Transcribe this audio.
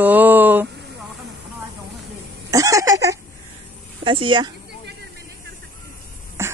Oh. Lasiya.